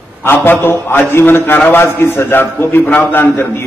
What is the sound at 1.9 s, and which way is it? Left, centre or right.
A man's voice, left.